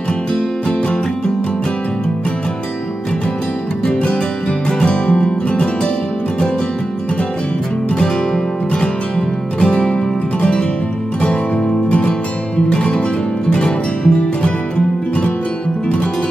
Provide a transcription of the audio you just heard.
(no speech)